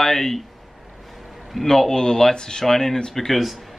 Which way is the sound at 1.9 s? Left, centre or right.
Left.